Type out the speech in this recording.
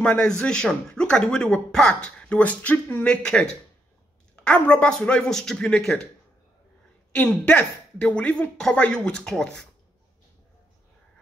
Dehumanization. Look at the way they were packed. They were stripped naked. Armed robbers will not even strip you naked. In death, they will even cover you with cloth.